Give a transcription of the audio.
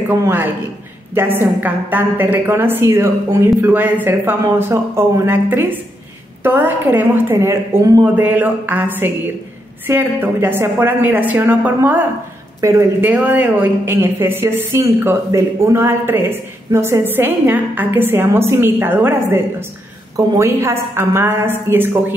Como alguien, ya sea un cantante reconocido, un influencer famoso o una actriz. Todas queremos tener un modelo a seguir, ¿cierto? Ya sea por admiración o por moda. Pero el deo de hoy en Efesios 5, del 1 al 3, nos enseña a que seamos imitadoras de Dios, como hijas amadas y escogidas.